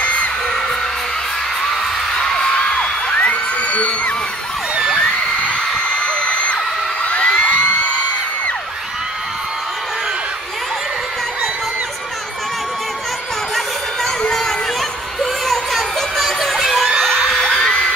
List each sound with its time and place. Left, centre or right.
2.1 s music: left
6.2 s a sound: left
15.4 s music: centre
16.9 s crowd: centre